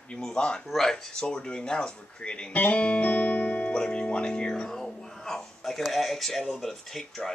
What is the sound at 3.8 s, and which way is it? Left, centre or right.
Speech, centre.